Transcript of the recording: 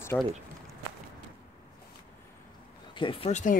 Started. Okay, first thing